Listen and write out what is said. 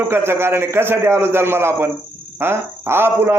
दुःखाचं कारण आहे. कशासाठी आलो जन्माला आपण? हा, आपुला.